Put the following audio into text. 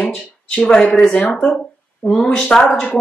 Shiva representa um estado de